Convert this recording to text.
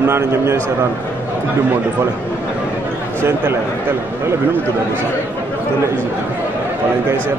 Naa ne ñoom ñooy seetaan coupe du monde fële seen télé bi nu mu tuddati sax, télé Égypte fa lañ koy seetaan.